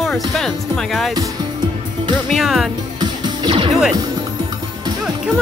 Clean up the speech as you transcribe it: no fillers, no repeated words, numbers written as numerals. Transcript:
More spins. Come on, guys. Root me on. Do it. Do it. Come